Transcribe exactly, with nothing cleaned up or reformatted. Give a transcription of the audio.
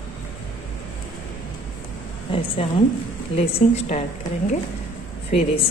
ऐसे हम lacing start करेंगे। फिर इस।